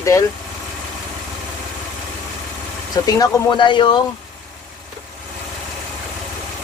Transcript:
So tingnan ko muna yung